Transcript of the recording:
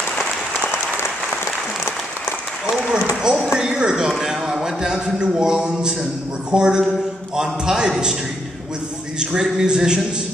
Over a year ago now, I went down to New Orleans and recorded on Piety Street with these great musicians.